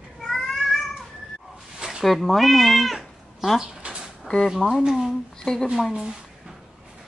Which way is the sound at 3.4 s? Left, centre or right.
Centre.